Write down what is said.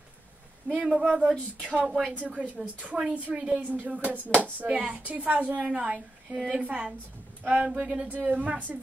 Me and my brother just can't wait until Christmas. 23 days until Christmas. So Yeah, 2009. We're big fans. And we're going to do a massive